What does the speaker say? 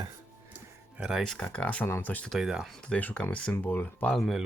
Rajska kasa nam coś tutaj da. Tutaj szukamy symbol palmy.